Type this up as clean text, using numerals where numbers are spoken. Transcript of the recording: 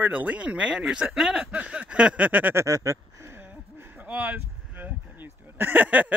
To lean, man. You're sitting in it. Yeah. Oh, I was getting used to it.